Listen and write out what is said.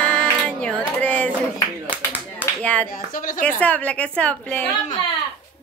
Año 3. Ya, que sople, que sople.